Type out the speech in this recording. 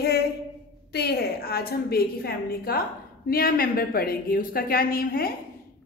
है, ते है। आज हम बे की फैमिली का नया मेंबर पढ़ेंगे। उसका क्या नेम है?